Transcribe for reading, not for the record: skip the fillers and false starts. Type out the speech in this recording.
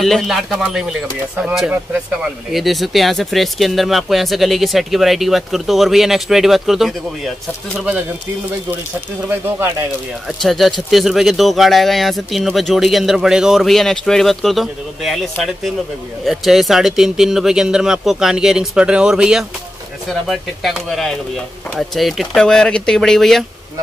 लाट का माल नहीं मिलेगा भैया, सब हमारे पास फ्रेश का माल मिलेगा। ये देख सकते हैं यहाँ से फ्रेश के अंदर में आपको यहाँ से गले की सेट की वैरायटी की बात करता हूँ। और भैया नेक्स्ट वैरायटी बात करता हूँ। देखो भैया 36 रुपए दर्जन, 3 रुपए की जोड़ी, 36 रुपए दो कार्ड आएगा भैया। अच्छा, 36 रुपए के दो कार्ड आएगा, यहाँ से 3 रुपए जोड़ी के अंदर पड़ेगा। और भैया नेक्स्ट वैरायटी बात करता हूँ। देखो 42, 3.5 रुपए भैया। अच्छा, ये 3.5, 3 रुपए के अंदर में आपको कान के इयरिंग्स पड़ रहे हैं। और भैया ऐसे रबर टिक टाक वगैरह आएगा भैया। अच्छा, ये टिक टाक वगैरह कितने की पड़ेगी भैया?